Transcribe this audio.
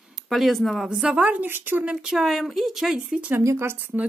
полезного в заварник с черным чаем. И чай действительно, мне кажется, становится